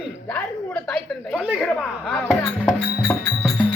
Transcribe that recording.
யாரு உங்களோட தாய் தந்தை? சொல்லுகிறவா.